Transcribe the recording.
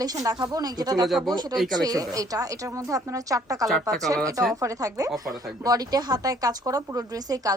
Collection দেখাবো, next যেটা দেখাবো সেটা হচ্ছে এটা। এটার মধ্যে আপনারা চারটা কালার পাচ্ছেন, এটা অফারে থাকবে। অফারে থাকবে। বডিতে হাতায় কাজ করা, পুরো ড্রেসে কাজ।